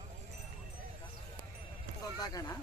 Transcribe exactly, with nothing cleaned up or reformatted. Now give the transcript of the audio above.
ಅಂತ ಹಾಕೋಣ.